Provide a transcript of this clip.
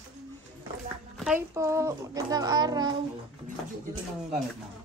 Hi po, magandang araw. Dito ng gamit, ma'am.